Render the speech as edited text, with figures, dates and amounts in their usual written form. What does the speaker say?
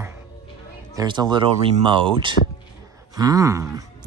There's a little remote.